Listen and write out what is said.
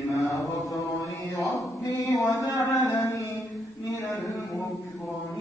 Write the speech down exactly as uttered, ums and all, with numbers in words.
بما غفر لي ربي وجعلني من المكرمين.